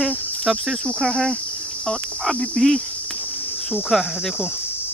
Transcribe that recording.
तब से सूखा है और अभी भी सूखा है। देखो।